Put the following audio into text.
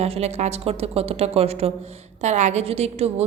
আসলে কাজ করতে কতটা কষ্ট। তার আগে যদি একটু।